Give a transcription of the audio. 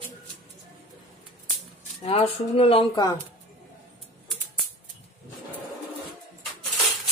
আর শুকনো লঙ্কা।